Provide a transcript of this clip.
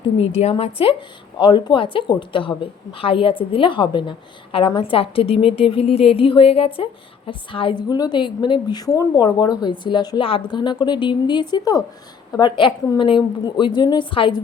একটু মিডিয়াম আছে, অল্প আছে করতে হবে, হাই আছে দিলে হবে না। আর আমার 4টে ডিমের ডেভিলই রেডি হয়ে গেছে। আর সাইজগুলো মানে ভীষণ বড় বড় হয়েছিল, আসলে আধখানা করে ডিম দিয়েছি তো, আবার এক মানে ওই জন্য সাইজ।